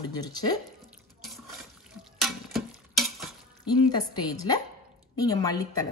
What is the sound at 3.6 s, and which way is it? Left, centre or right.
A woman's voice, centre.